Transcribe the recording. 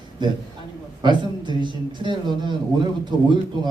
네, 말씀드리신 트레일러는 오늘부터 5일 동안.